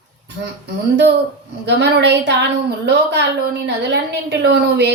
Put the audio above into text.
ముందు గమనుడై తాను ముల్లోకాల్లోని నదులన్నింటిలోనూ.